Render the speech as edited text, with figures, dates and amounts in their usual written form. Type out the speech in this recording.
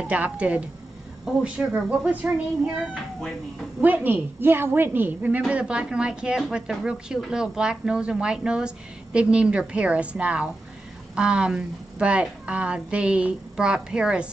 Adopted. Oh, sugar. What was her name here? Whitney. Whitney. Yeah, Whitney. Remember the black and white cat with the real cute little black nose and white nose? They've named her Paris now. But they brought Paris.